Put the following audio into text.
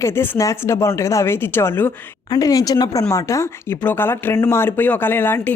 అయితే స్నాక్స్ డబ్బాలు ఉంటాయి కదా, అవి అయితే ఇచ్చేవాళ్ళు. అంటే నేను చిన్నప్పుడు అనమాట. ఇప్పుడు ఒకలా ట్రెండ్ మారిపోయి ఒకవేళ ఎలాంటి.